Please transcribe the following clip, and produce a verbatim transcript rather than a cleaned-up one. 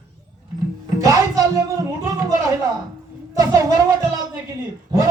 काय चाललंय म्हणून उठून उभं राहिला. तसं वरवट्याला आज्ञा केली.